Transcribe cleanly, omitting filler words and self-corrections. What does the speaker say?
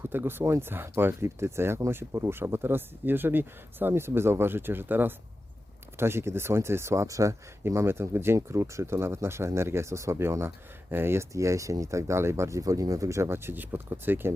Tego słońca po ekliptyce, jak ono się porusza, bo teraz, jeżeli sami sobie zauważycie, że teraz w czasie, kiedy słońce jest słabsze i mamy ten dzień krótszy, to nawet nasza energia jest osłabiona, jest jesień i tak dalej, bardziej wolimy wygrzewać się gdzieś pod kocykiem.